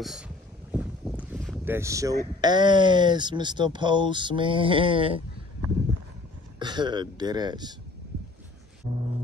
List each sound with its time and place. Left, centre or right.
0.7 s boat: centre
2.4 s speech: centre
6.6 s speech: centre
8.8 s speech: centre